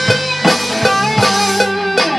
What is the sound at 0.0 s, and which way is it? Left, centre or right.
Music, centre.